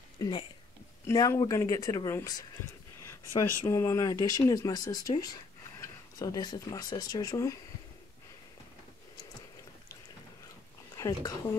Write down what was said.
Now we're gonna get to the rooms. First room on our addition is my sister's. So this is my sister's room. Her